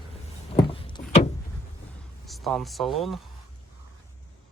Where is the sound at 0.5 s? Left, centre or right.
Centre.